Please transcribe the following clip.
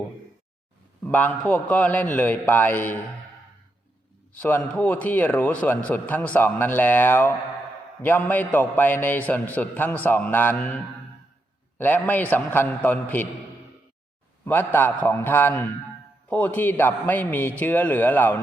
บางพวกก็เล่นเลยไป ส่วนผู้ที่รู้ส่วนสุดทั้งสองนั้นแล้ว ย่อมไม่ตกไปในส่วนสุดทั้งสองนั้น และไม่สำคัญตนผิด วัฏฏะของท่าน ผู้ที่ดับไม่มีเชื้อเหลือเหล่า